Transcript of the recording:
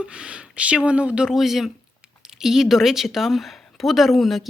Ще воно в дорозі. І, до речі, там подарунок.